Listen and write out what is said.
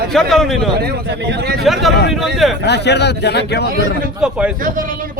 ಶೇರ್ದಾರು ನೀನು, ಶೇರ್ದಾರು ನೀನು ಅಂದೆ. ಅಣ್ಣ, ಶೇರ್ದಾಗ ಜನ ಕೇಳ್ಬೋದು. ನಿಂತ್ಕೋಪ್ಪ, ಆಯ್ತು.